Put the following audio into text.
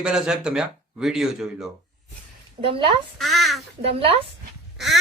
પહેલા સાહેબ, તમે આ વિડીયો જોઈ લો. दमलास, दमलास.